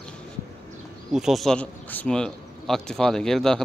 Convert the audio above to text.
UTOS'lar kısmı aktif hale geldi.